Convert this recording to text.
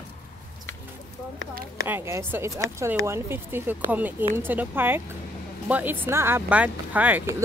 Alright guys, so it's actually 150 to come into the park, but it's not a bad park. It